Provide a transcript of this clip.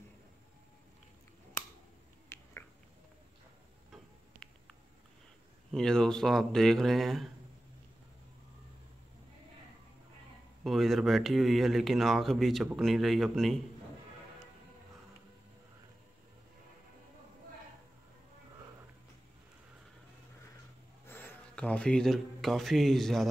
ये दोस्तों आप देख रहे हैं वो इधर बैठी हुई है, लेकिन आंख भी झपक नहीं रही अपनी। काफ़ी इधर काफ़ी ज़्यादा।